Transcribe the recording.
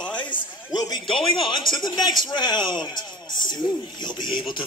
Will be going on to the next round. Soon you'll be able to